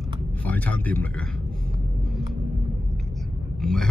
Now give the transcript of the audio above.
快餐店嚟嘅，唔係。